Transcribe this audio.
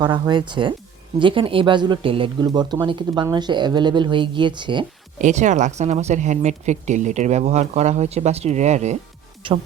করা হয়েছে, যেখানে এই বাসগুলোর টেললাইটগুলো বর্তমানে কিন্তু বাংলাদেশে অ্যাভেলেবেল হয়ে গিয়েছে। এছাড়া লাক্সানা বাসের হ্যান্ডমেড ফেক টেললাইটের ব্যবহার করা হয়েছে বাসটির রেয়ারে।